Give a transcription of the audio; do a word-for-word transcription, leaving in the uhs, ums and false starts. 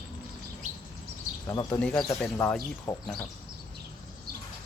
สำหรับตัวนี้ก็จะเป็น ร้อยยี่สิบหก นะครับ